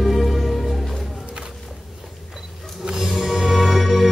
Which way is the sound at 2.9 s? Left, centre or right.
Centre.